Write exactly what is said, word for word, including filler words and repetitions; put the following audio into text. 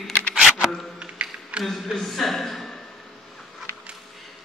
Uh, is, is set.